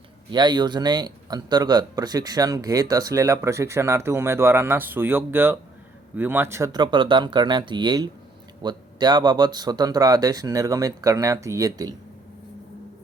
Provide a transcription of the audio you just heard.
या योजनेअंतर्गत प्रशिक्षण घेत असलेल्या प्रशिक्षणार्थी उमेदवारांना सुयोग्य विमाछत्र प्रदान करण्यात येईल व त्याबाबत स्वतंत्र आदेश निर्गमित करण्यात येतील.